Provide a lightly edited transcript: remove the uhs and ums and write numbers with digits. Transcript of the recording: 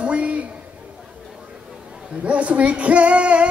The best we can.